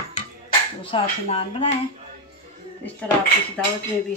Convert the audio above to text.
तो साथ नान बनाए। तो इस तरह आप किसी दावत में भी।